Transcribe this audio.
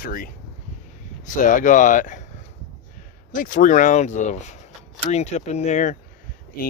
So I got, I think, 3 rounds of GreenTip in there.